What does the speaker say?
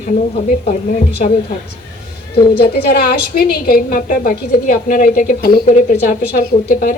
হবে, পার্মানেন্ট হিসাবেও থাকছে। তো যাতে যারা আসবেন এই গাইড ম্যাপটা, বাকি যদি আপনারা এটাকে ভালো করে প্রচার প্রসার করতে পারেন।